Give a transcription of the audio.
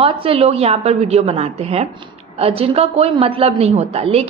बहुत से लोग यहाँ पर वीडियो बनाते हैं जिनका कोई मतलब नहीं होता, लेकिन।